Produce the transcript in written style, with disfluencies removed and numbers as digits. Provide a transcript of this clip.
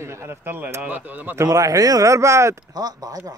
حلفت الله. لا لا. أنتم رايحين غير بعد؟ ها بعد.